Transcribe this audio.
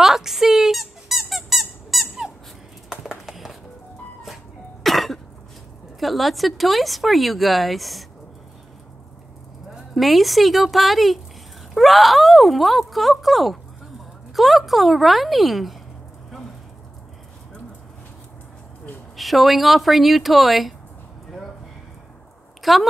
Roxy! Got lots of toys for you guys. Macy, go potty. Oh, wow, Cloclo. Cloclo running. Showing off her new toy. Come